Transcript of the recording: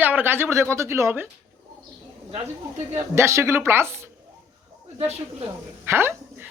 আমার গাজীপুর থেকে কত কিলো হবে? গাজীপুর থেকে 150 kilo plus. 150 kilo হবে। হ্যাঁ।